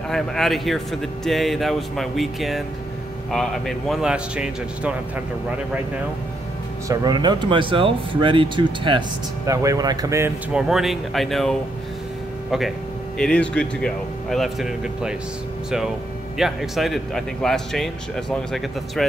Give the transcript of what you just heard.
I am out of here for the day. That was my weekend. I made one last change. I just don't have time to run it right now. So I wrote a note to myself, ready to test. That way when I come in tomorrow morning, I know, okay, it is good to go. I left it in a good place. So yeah, excited. I think last change, as long as I get the thread.